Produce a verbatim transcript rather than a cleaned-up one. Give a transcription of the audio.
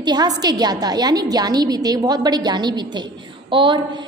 इतिहास के ज्ञाता यानी ज्ञानी भी थे, बहुत बड़े ज्ञानी भी थे। और।